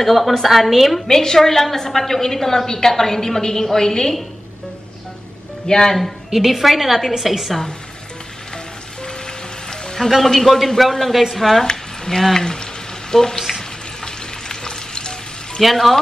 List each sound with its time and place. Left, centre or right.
0.0 s a woman's voice: centre
1.0 s a woman's voice: centre
5.7 s a woman's voice: centre
6.3 s a woman's voice: centre
9.0 s music: left
10.1 s a woman's voice: centre
11.6 s a sound: centre
12.4 s a woman's voice: left
13.4 s frying: centre
14.0 s frying: left
15.6 s a woman's voice: centre